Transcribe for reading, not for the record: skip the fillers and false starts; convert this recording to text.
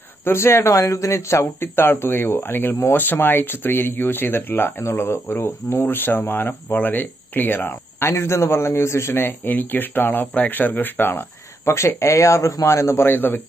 തീർച്ചയായിട്ടും അനിരുദ്ധിനെ ചവിട്ടിത്താഴ്ത്തുകയോ അല്ലെങ്കിൽ മോശമായി ചിത്രീകരിക്കുകയോ ചെയ്തിട്ടില്ല എന്നുള്ളത് ഒരു 100% വളരെ ക്ലിയറാണ്. അനിരുദ്ധ് എന്ന് പറയുന്ന മ്യൂസീഷ്യനെ എനിക്കിഷ്ടമാണ്, പ്രേക്ഷകർക്ക് ഇഷ്ടമാണ്. പക്ഷെ AR Rahman എന്ന് പറയുന്ന വ്യക്തി